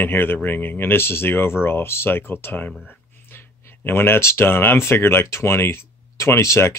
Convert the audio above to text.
Hear the ringing. And this is the overall cycle timer. And when that's done, I'm figured like 20 seconds.